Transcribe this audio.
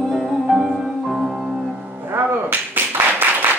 Bravo!